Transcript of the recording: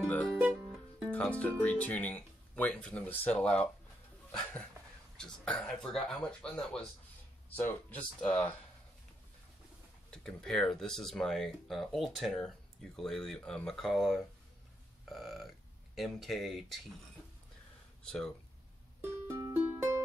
The constant retuning, waiting for them to settle out. Which is, I forgot how much fun that was. So just to compare, this is my old tenor ukulele, Makala MKT. So.